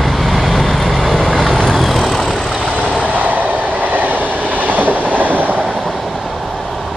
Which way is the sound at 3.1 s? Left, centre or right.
Right.